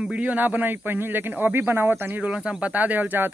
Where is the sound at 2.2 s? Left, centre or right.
Centre.